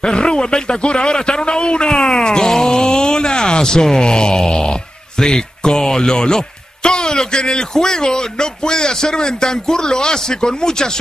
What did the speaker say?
Es Rubén Bentancur, ahora están 1-1. Golazo de Cololó. Todo lo que en el juego no puede hacer Bentancur lo hace con mucha.